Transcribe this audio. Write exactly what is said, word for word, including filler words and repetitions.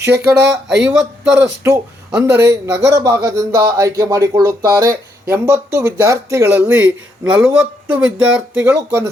ಶೇಕಡ ಐವತ್ತರಷ್ಟು ಅಂದರೆ ನಗರ ಭಾಗದಿಂದ ಆಯ್ಕೆ ಮಾಡಿಕೊಳ್ಳುತ್ತಾರೆ. ಎಂಬತ್ತು ವಿದ್ಯಾರ್ಥಿಗಳಲ್ಲಿ ನಲವತ್ತು ವಿದ್ಯಾರ್ಥಿಗಳು.